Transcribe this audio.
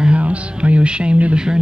House? Are you ashamed of the furniture?